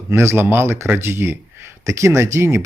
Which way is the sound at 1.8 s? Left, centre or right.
Right.